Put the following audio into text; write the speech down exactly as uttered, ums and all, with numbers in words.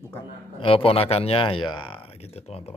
Bukan. Oh, ponakannya ya, gitu teman-teman.